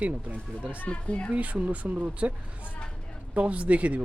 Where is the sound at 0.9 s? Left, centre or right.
Left.